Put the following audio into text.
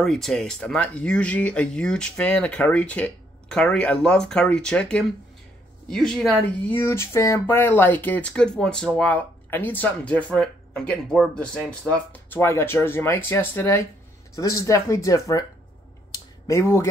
Curry taste. I'm not usually a huge fan of curry. I love curry chicken. Usually not a huge fan, but I like it. It's good once in a while. I need something different. I'm getting bored with the same stuff. That's why I got Jersey Mike's yesterday. So this is definitely different. Maybe we'll get